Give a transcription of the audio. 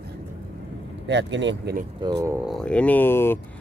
Lihat gini, gini. Tuh, ini.